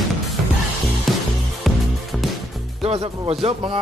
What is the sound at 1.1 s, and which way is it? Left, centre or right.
Music, centre.